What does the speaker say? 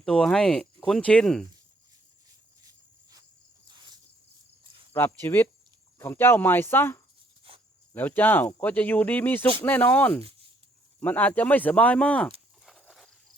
ตัวให้คุ้นชิน ปรับชีวิตของเจ้าใหม่ซะ แล้วเจ้าก็จะอยู่ดีมีสุขแน่นอน มันอาจจะไม่สบายมาก